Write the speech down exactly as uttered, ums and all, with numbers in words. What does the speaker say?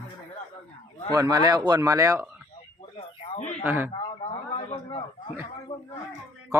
อ้วนมาแล้วอ้วนมาแล้ว